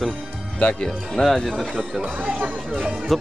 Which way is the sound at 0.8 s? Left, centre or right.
Centre.